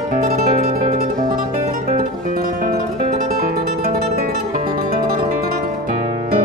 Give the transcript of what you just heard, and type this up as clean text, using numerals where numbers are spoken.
(no speech)